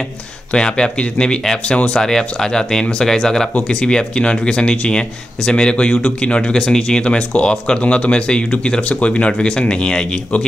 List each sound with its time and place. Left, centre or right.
0.5 s speech: centre
3.5 s speech: left